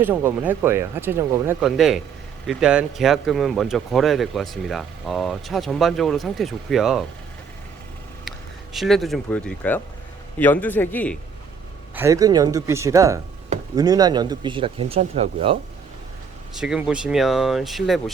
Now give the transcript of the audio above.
점검을 할 거예요. 하체 점검을 할 건데 일단 계약금은 먼저 걸어야 될 것 같습니다. 차 전반적으로 상태 좋고요. 실내도 좀 보여드릴까요? 이 연두색이 밝은 연두빛이라 은은한 연두빛이라 괜찮더라고요. 지금 보시면 실내.